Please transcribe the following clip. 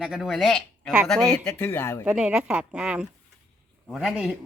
นั่นก็หน่วยแหละ คัก บ่ทันได้เฮ็ดจักเทื่อเว้ย ตัวนี้นะคักงาม บ่ทันได้